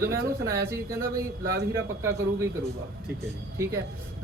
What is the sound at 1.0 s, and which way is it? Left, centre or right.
Speech, right.